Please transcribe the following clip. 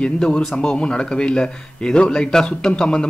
எந்த ஒரு சம்பவமும் நடக்கவே இல்லை. ஏதோ லைட்டாக சுத்தம் சம்பந்தம்.